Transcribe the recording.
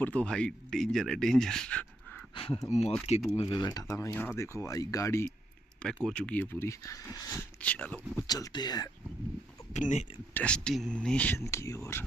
पर तो भाई डेंजर है, डेंजर। मौत के कुएं पे बैठा था मैं। यहाँ देखो भाई गाड़ी पैक हो चुकी है पूरी। चलो चलते हैं अपने डेस्टिनेशन की ओर।